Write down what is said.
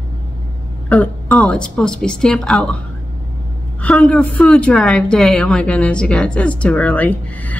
Oh, it's supposed to be Stamp Out Hunger Food Drive Day. Oh my goodness, you guys, it's too early.